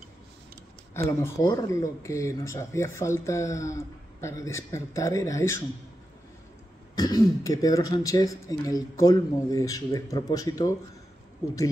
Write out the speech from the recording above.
A lo mejor lo que nos hacía falta para despertar era eso, que Pedro Sánchez, en el colmo de su despropósito,